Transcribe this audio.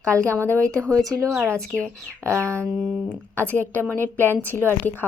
কালকে আমাদের বাড়িতে হয়েছিল, আর আজকে একটা মানে প্ল্যান ছিল আর কি।